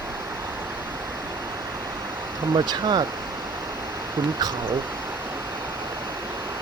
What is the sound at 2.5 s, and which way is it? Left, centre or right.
Speech, right.